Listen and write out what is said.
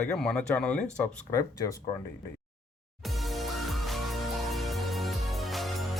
అలాగే మన ఛానల్ని సబ్స్క్రైబ్ చేసుకోండి.